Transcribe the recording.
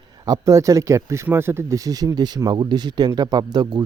আপনারা চাইলে ক্যাটফিশ মাছের সাথে দেশি শিং, দেশি মাগুর, দেশি ট্যাংরা, পাবদা, গুল।